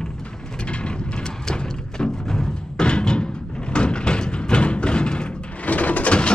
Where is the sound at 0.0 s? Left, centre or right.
Centre.